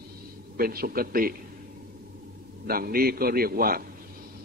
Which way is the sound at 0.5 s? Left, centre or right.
Right.